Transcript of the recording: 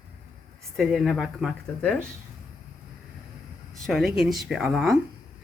Sitelerine bakmaktadır. Şöyle geniş bir alan.